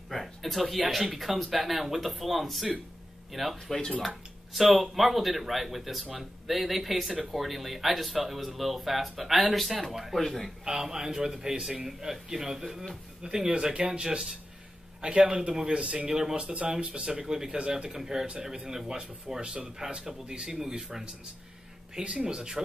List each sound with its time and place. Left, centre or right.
0.1 s speech: centre
10.6 s a man's voice: centre
16.1 s a man's voice: centre
16.4 s a man's voice: right
17.6 s speech: right
17.9 s a man's voice: centre
22.0 s speech: right